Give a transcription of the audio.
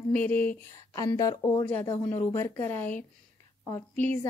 मेरे अंदर और ज़्यादा हुनर उभर कर आए। और प्लीज़।